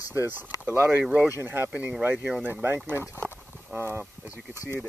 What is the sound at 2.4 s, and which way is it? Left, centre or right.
Speech, right.